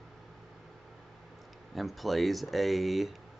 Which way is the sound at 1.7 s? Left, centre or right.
Centre.